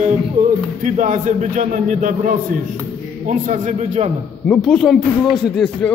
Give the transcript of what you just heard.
Ты до Азербайджана не добрался еще. Он с Азербайджана. Ну пусть он пригласит, если.